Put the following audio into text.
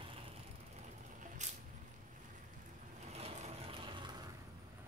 (no speech)